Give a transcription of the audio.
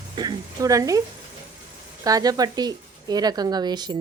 చూడండి, కాజాపట్టి ఏ రకంగా వేసింది.